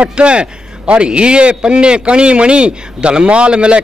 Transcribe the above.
पट्टे और हीरे पन्ने कणी मणि धनमाल मिले।